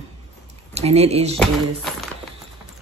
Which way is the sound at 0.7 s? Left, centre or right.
Centre.